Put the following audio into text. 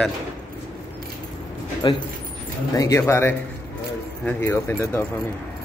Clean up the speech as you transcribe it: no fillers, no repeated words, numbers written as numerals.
Ay, thank you, pare. He opened the door for me.